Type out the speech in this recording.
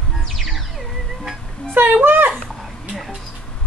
Say what? Yes.